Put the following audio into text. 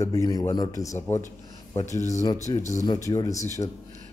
The beginning were not in support, but it is not your decision.